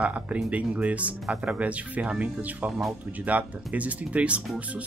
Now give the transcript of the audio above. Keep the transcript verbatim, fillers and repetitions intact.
Aprender inglês através de ferramentas de forma autodidata, existem três cursos.